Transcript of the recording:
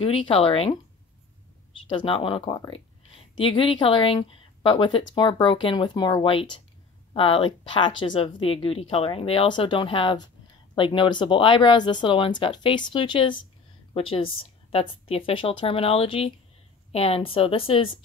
Agouti coloring. She does not want to cooperate. The agouti coloring, but with it's more broken with more white, like patches of the agouti coloring. They also don't have like noticeable eyebrows. This little one's got face splooches, which is, that's the official terminology. And so this is